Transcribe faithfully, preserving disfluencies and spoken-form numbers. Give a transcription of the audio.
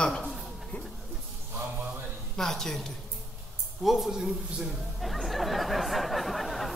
Wamubabariye. Nta kende wowe uvuze n'ibivuze nibi.